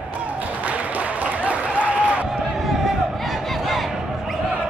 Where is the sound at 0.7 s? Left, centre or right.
Right.